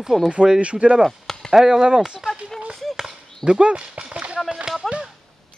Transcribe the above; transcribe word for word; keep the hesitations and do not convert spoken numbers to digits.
Au fond, donc faut aller les shooter là-bas. Allez, on avance. Faut pas qu'ils viennent ici. De quoi? Il faut qu'ils ramènent le drapeau là.